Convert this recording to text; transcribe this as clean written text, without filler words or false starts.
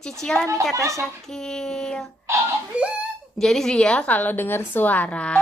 Cicilan nih kata Syakil. Jadi dia kalau dengar suara